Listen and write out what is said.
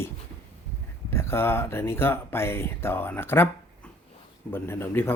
แต่ก็ตอนนี้ก็ไปต่อนะครับ บนถนนวิภา